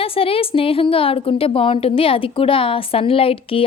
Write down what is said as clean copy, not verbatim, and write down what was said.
సరే స్నేహంగా ఆడుకుంటే బాగుంటుంది. అది కూడా సన్లైట్కి.